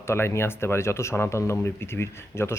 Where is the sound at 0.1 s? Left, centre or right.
Left.